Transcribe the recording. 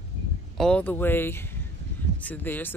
All the way to there. So